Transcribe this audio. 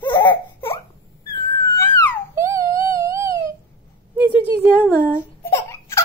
That's what you sound like.